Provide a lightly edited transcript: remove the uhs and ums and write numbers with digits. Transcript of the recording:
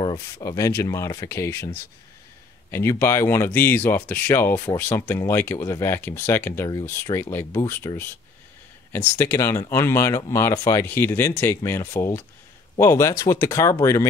Of engine modifications, and you buy one of these off the shelf or something like it with a vacuum secondary with straight leg boosters and stick it on an unmodified heated intake manifold, well, that's what the carburetor